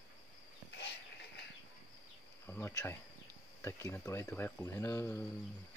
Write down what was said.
Los noj tshais, tag kis no tua ib tug qaib qus thiab na.